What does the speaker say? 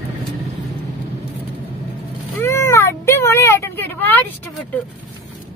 അടിപൊളിയായിട്ട് എനിക്ക് ഒരുപാട് ഇഷ്ടപ്പെട്ടു.